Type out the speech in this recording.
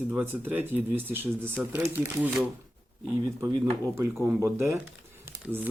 223 і 263 кузов, і відповідно Opel Combo D з